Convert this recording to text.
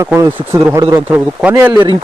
ಸಿಕ್ಸಿದ್ರು, ಹೊಡೆದ್ರು ಅಂತ ಹೇಳ್ಬೋದು. ಕೊನೆಯಲ್ಲಿ ರಿಂಕು.